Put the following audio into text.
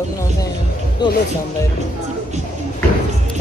You know what I'm saying? Do a little something, baby.